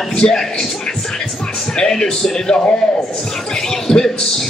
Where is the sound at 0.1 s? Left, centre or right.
Left.